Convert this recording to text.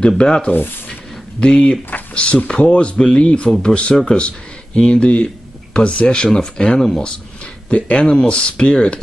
The battle, the supposed belief of berserkers in the possession of animals, the animal spirit.